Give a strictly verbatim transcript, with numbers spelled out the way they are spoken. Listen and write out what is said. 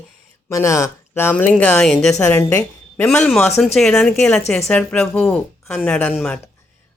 మన రామలింగ ఏం చేశారంటే, మిమ్మల్ని మోసం చేయడానికి ఇలా చేశాడు ప్రభు అన్నాడు అనమాట.